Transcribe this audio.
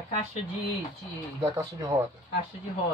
Caixa de Da caixa de roda. Caixa de roda.